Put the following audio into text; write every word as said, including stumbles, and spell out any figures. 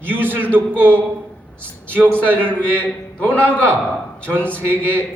이웃을 돕고 지역사회를 위해 더 나아가 전 세계.